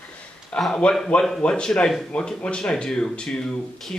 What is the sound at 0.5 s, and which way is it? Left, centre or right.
Speech, left.